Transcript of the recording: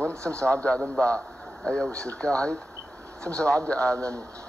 Samsam Cabdi Aadan baa ayaa wasiir ka ahayd. Samsam Cabdi Aadan.